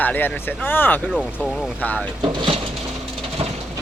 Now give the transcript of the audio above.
แล่นไปไสน้อ คือลงท่งลงท่าอยู่